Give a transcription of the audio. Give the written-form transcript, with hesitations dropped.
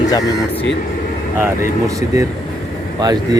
জামে মসজিদ। আর এই মসজিদের পাশ দিয়ে।